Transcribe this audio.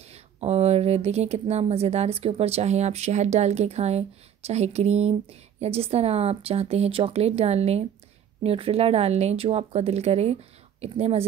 और देखिए कितना मज़ेदार, इसके ऊपर चाहे आप शहद डाल के खाएं, चाहे क्रीम, या जिस तरह आप चाहते हैं चॉकलेट डाल लें, न्यूट्रेला डाल लें, जो आपका दिल करे, इतने मज़े।